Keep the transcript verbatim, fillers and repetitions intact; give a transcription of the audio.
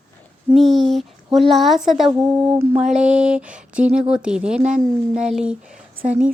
ನೀ ಉಲ್ಲಾಸದ ಹೂ ಮಳೆ ಜಿನುಗುತ್ತಿದೆ ನನ್ನಲ್ಲಿ ಸನಿ.